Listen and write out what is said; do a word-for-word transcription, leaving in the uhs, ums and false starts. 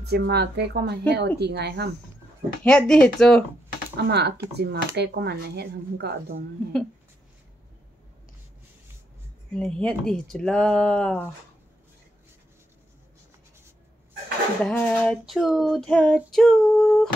Chima kai ko ma he o ti ngai ham. Het di chu. Ama akichima kai ko man na het ham ka dong. Ne het di chu la. Da chu da chu.